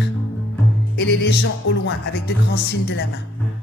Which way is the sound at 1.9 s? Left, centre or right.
Left.